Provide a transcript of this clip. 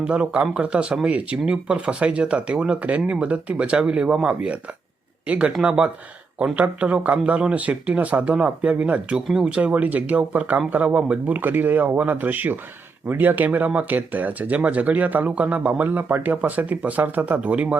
કામદારો કામ કરતા સમયે ચીમની ઉપર ફસાઈ જતા તેઓને ક્રેનની મદદથી બચાવી લેવામાં આવ્યા હતા. એ ઘટના બાદ કોન્ટ્રાક્ટરો કામદારોને સેફ્ટીના સાધનો આપ્યા વિના જોખમી ઊંચાઈવાળી જગ્યા ઉપર કામ કરાવવા મજબૂર કરી રહ્યા હોવાના દ્રશ્યો મીડિયા કેમેરામાં કેદ થયા છે. જેમાં ઝઘડિયા તાલુકાના બામલ્લા પાટિયા પાસેથી પસાર થતા ધોરીમાર્ગ.